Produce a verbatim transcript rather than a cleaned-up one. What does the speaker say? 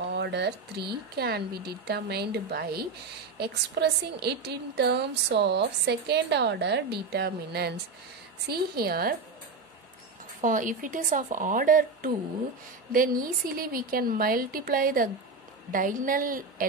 Order three can be determined by expressing it in terms of second order determinants. See here, for if it is of order two, then easily we can multiply the diagonal.